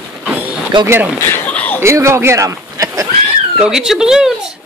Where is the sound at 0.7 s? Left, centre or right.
Right.